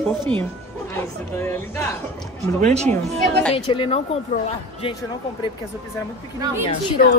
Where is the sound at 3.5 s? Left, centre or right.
Centre.